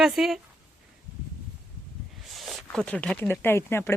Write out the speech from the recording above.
છે. કોથળો ઢાંકી દે ટાઈટ ને આપણે.